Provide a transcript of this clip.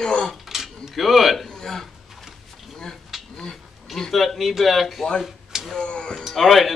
Good. Keep that knee back. Why? All right.